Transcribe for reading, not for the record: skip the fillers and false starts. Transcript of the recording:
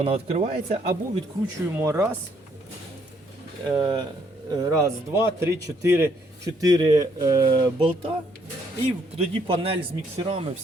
Вона відкривається, або відкручуємо раз, два, три, чотири, чотири болта, і тоді панель з міксерами.